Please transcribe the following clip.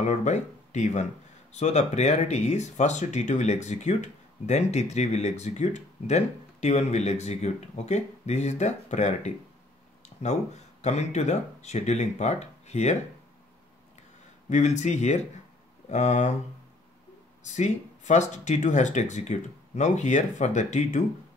Followed by T1. So the priority is first T2 will execute, then T3 will execute, then T1 will execute. Okay, this is the priority. Now coming to the scheduling part, here we will see here, see first T2 has to execute. Now here for the T2,